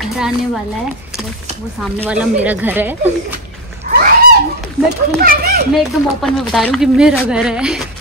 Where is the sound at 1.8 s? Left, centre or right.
Centre.